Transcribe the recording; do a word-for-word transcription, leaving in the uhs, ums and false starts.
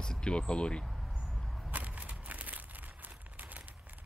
Кілокалорій.